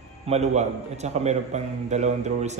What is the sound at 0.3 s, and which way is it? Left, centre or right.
A man's voice, right.